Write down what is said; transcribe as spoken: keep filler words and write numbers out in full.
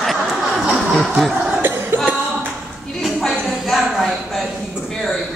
Well, he didn't quite get that right, but he very